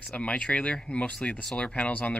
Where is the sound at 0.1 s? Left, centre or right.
Left.